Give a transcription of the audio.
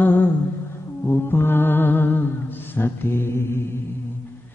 Upasate.